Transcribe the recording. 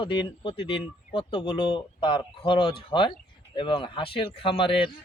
প্রতিদিন কতগুলো তার খরচ হয় এবং হাঁসের খামারের।